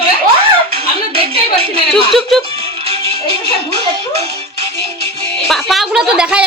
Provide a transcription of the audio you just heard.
আমি তো দেখতেই পাচ্ছি না। চুপ চুপ চুপ। পা গুলো তো দেখা।